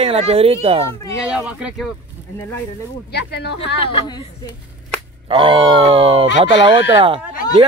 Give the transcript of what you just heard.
En la piedrita. Y ella va a creer que en el aire le gusta. Ya está enojado. Oh, falta la otra.